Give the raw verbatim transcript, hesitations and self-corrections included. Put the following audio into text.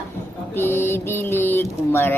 ती दिली कुंभार.